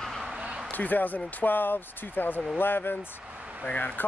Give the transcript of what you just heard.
2012s, 2011s. I got a